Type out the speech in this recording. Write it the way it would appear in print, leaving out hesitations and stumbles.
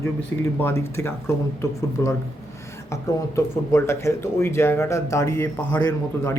Basically বাঁ দিক থেকে আক্রমণাত্মক ফুটবলার, আক্রমণাত্মক ফুটবলটা খেলে। তো ওই জায়গাটা দাঁড়িয়ে পাহাড়ের মতো দাঁড়িয়ে।